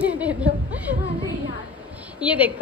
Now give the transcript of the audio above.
दे दो। ये देखो।